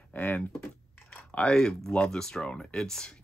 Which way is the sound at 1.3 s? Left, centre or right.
Centre.